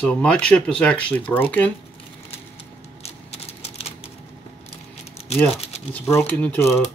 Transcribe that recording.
So my chip is actually broken. Yeah, it's broken into a